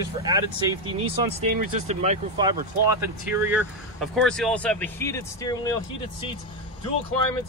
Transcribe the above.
For added safety, Nissan stain-resistant microfiber cloth interior. Of course, you also have the heated steering wheel, heated seats, dual climate.